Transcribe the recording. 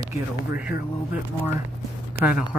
Get over here a little bit more. Kind of hard.